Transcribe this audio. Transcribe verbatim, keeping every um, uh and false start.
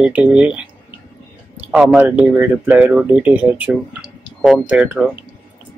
T V, మరి D V D player, D T H, home theatre.